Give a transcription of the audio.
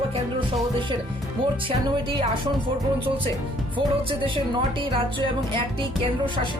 কেন্দ্র সহ দেশের মোট 96টি আসন ভোট গ্রহণ চলছে। ভোট হচ্ছে দেশের 9টি রাজ্য এবং একটি কেন্দ্র শাসিত।